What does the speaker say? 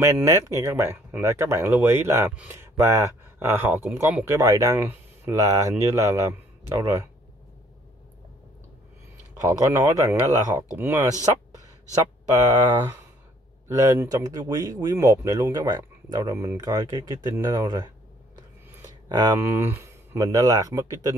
Mainnet nha các bạn. Thành ra các bạn lưu ý là và họ cũng có một cái bài đăng là hình như là đâu rồi, họ có nói rằng là họ cũng sắp sắp lên trong cái quý quý 1 này luôn các bạn. Đâu rồi, mình coi cái tin đó đâu rồi, mình đã lạc mất cái tin.